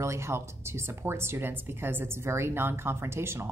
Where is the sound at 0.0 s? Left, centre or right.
Right.